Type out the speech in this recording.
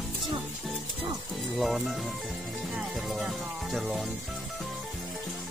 ร้อนนะฮะ จะร้อนจะร้อน